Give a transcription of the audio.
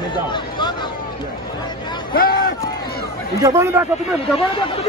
We got running back up the middle. We got running back up the middle.